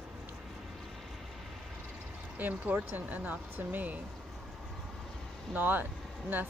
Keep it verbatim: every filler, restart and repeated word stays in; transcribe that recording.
Important enough to me. Not necessarily.